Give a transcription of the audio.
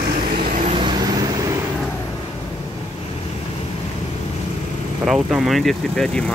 Para o tamanho desse pé de